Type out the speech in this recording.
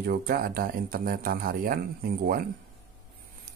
Juga ada internetan harian, mingguan.